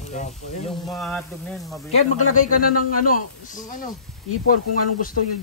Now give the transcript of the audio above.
Yung mga hotdog na yun, mabilis. Ken, maglagay ka na ng ano, ipon kung anong gusto nyo.